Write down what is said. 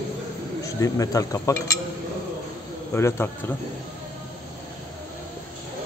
Şu metal kapak. Öyle taktırın.